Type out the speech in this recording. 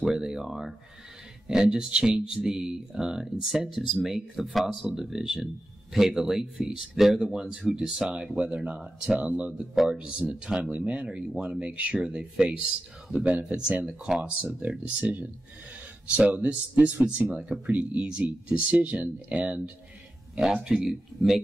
Where they are, and just change the incentives, make the fossil division pay the late fees. They're the ones who decide whether or not to unload the barges in a timely manner. You want to make sure they face the benefits and the costs of their decision. So this would seem like a pretty easy decision, and after you make